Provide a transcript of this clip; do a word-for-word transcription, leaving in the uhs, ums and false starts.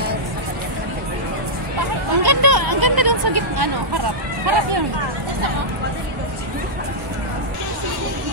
Ang ganda, ang ganda doon sa gitna, ano, harap. Harap yun.